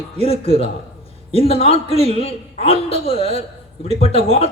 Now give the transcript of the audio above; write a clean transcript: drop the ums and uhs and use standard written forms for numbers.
இருக்கிறார். இந்த நாட்களில் ஆண்டவர் இப்படிப்பட்ட.